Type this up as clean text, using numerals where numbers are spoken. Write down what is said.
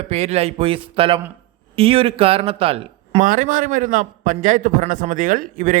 പേരിലായിപ്പോയി സ്ഥലം. ഈ ഒരു കാരണത്താൽ മാറി മാറി വരുന്ന പഞ്ചായത്ത് ഭരണസമിതികൾ ഇവരെ